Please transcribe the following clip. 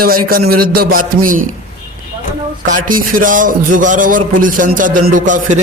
नातेवाईकांविरुद्ध बातमी. काठी फिराव जुगारावर पोलिसांचा दंडुका.